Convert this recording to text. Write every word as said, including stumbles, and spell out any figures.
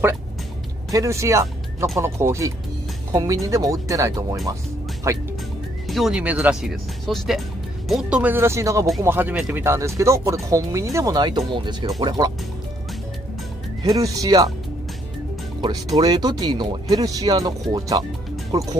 これ、ヘルシアのこのコーヒー、コンビニでも売ってないと思います。はい。非常に珍しいです。そして、もっと珍しいのが僕も初めて見たんですけど、これコンビニでもないと思うんですけど、これほら。ヘルシア。これストレートティーのヘルシアの紅茶。これコ